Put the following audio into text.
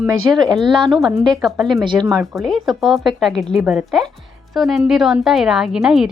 Measure ಎಲ್ಲನೂ ಒಂದೇ ಕಪ್ಪಲ್ಲಿ ಮೆಷರ್ ಮಾಡ್ಕೊಳ್ಳಿ. ಸೊ ಪರ್ಫೆಕ್ಟಾಗಿ ಇಡ್ಲಿ ಬರುತ್ತೆ. ಸೊ ನೆಂದಿರೋಂಥ ಈ ರಾಗಿನ ಈ